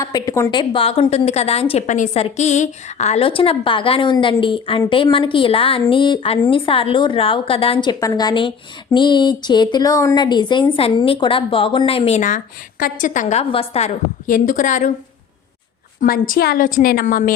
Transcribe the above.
పెట్టుకుంటే బాగుంటుంది కదా అని చెప్పనేసరికి ఆలోచన బాగానే ఉందండి. అంటే మనకి ఇలా అన్నిసార్లు రావు కదా అని చెప్పాను, కానీ నీ చేతిలో ఉన్న డిజైన్స్ అన్నీ కూడా బాగున్నాయి మీనా, ఖచ్చితంగా వస్తారు, ఎందుకు రారు, మంచి ఆలోచనేనమ్మా.